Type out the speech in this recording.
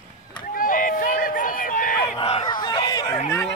They knew.